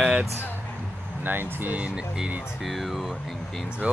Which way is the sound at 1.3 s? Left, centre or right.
Right.